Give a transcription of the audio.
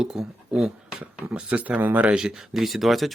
У систему мережі 220.